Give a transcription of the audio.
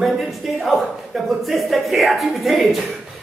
Moment entsteht auch der Prozess der Kreativität.